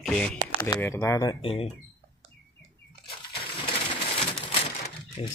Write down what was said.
Que de verdad.